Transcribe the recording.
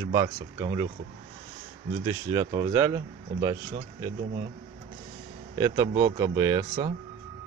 Баксов камрюху 2009 взяли. Удачно, я думаю. Это блок АБС.